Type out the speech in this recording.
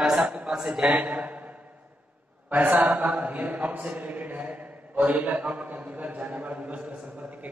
पैसा आपके पास से जाएगा, पैसा आपका रियल अकाउंट से रिलेटेड है और रियल अकाउंट के अंतर्गत जाने वाली वस्तु संपत्ति के।